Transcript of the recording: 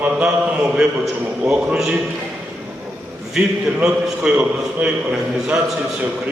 Мандатному виборчому окрузі від Тернопільської обласної організації.